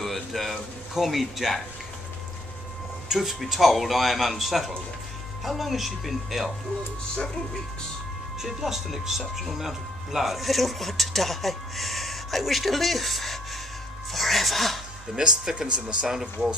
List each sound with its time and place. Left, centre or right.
0.0 s a sound: centre
3.1 s speech: centre
8.4 s speech: centre
15.1 s speech: centre